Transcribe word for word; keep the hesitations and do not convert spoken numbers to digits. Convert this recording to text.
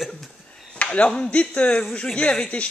Alors vous me dites, euh, vous jouiez avec des